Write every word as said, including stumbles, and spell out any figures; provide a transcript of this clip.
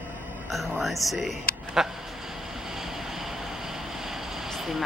Oh, I see. See.